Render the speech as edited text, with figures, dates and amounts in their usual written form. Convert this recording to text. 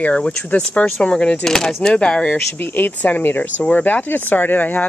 Which this first one we're going to do has no barrier, should be 8 centimeters. So we're about to get started. I have